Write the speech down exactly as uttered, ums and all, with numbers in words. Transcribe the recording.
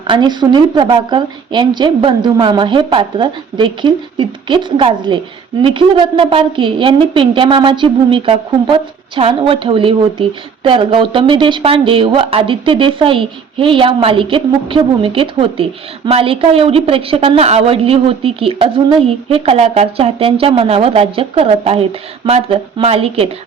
आणि सुनील प्रभाकर यांचे बंधुमामा हे पात्र देखील तितकेच गाजले. निखिल रत्नपारखी यांनी पिंट्या मामाची भूमिका खूपच छान वठवली होती, तर गौतमी देशपांडे व आदित्य देसाई हे या मालिकेत मुख्य भूमिकेत होते. मालिका एवढी प्रेक्षकांना आवडली होती की अजूनही हे कलाकार चाहत्यांच्या मनावर राज्य करत आहेत. मात्र मालिकेत.